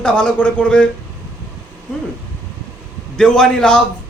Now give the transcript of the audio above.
ভালো করে পড়বে। দেওয়ানি লাভ।